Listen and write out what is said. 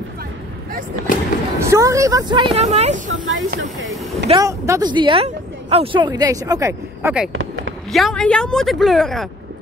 Sorry, wat zei je nou, meis? Van mij is oké. Wel, dat is die, hè? Oh, sorry, deze. Oké. Jou en jou moet ik blurren.